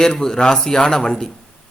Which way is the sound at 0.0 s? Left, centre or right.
Centre.